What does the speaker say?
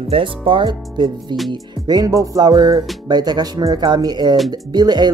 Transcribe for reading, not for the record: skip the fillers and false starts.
This part with the Rainbow Flower by Takashi Murakami and Billie.